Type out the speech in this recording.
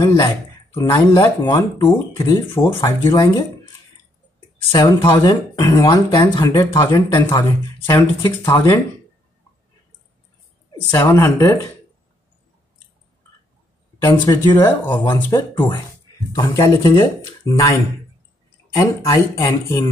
लाख, तो 9 लाख 1 2 3 4 5 0 आएंगे। 7,000 1 10 100,000 10,000 76,700, टेंस पे 0 है और वंस पे 2 है। तो हम क्या लिखेंगे? 9 NINE।